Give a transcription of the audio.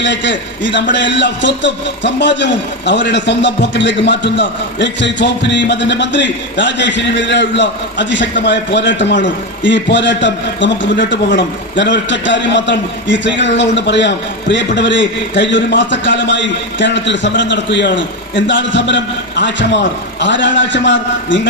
ഈ നമ്മുടെ എല്ലാ സ്വത്തും സമ്പാദ്യവും അവരുടെ സ്വന്തം പോക്കറ്റിലേക്ക് മാറ്റുന്ന എക്സൈസ് വകുപ്പിനെയും അതിന്റെ മന്ത്രി രാജേഷിനുമെതിരെയുള്ള അതിശക്തമായ പോരാട്ടമാണ്. ഈ പോരാട്ടം നമുക്ക് മുന്നോട്ട് പോകണം. ഞാൻ ഒറ്റ കാര്യം മാത്രം ഈ സ്ത്രീകളുള്ളതുകൊണ്ട് പറയാം. പ്രിയപ്പെട്ടവരെ, കഴിഞ്ഞ ഒരു മാസക്കാലമായി കേരളത്തിൽ സമരം നടക്കുകയാണ്. എന്താണ് സമരം? ആശമാർ. ആരാണ് ആശമാർ? നിങ്ങൾ.